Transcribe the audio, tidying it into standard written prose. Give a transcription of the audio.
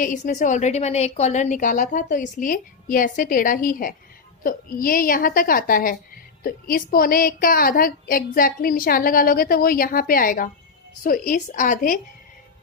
इसमें से ऑलरेडी मैंने एक कॉलर निकाला था तो इसलिए ये ऐसे टेढ़ा ही है। तो ये यहाँ तक आता है, तो इस 0.75 का आधा एग्जैक्टली निशान लगा लोगे तो वो यहाँ पे आएगा। सो इस आधे